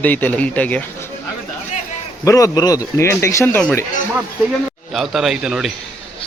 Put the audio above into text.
ಐತೆ ಲೈಟಾಗೆ. ಬರ್ಬೋದು ಬರ್ಬೋದು, ನೀವೇನು ಟೆನ್ಷನ್ ತೊಗೊಂಬೇಡಿ. ಯಾವ ಥರ ಐತೆ ನೋಡಿ.